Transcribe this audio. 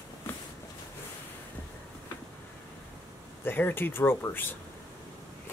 The Heritage Ropers.